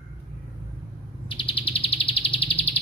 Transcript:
(no speech)